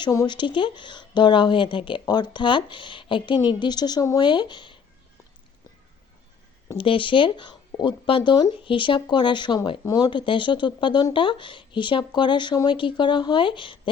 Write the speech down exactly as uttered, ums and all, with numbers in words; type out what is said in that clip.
সমষ্টিকে ধরা হয়ে থাকে। অর্থাৎ একটি নির্দিষ্ট সময়ে দেশের উৎপাদন হিসাব করার সময়, মোট দেশজ উৎপাদনটা হিসাব করার সময় কি করা হয়?